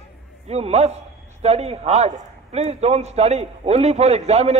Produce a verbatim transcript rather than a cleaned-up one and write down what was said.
You must study hard. Please don't study only for examination.